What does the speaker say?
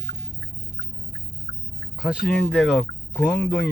가시는 데가 공항동이.